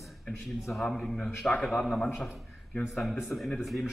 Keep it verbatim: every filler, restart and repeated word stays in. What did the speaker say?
Entschieden zu haben gegen eine starke Rahdener Mannschaft, die uns dann bis zum Ende des Lebens.